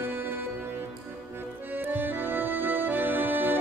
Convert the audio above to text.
(no speech)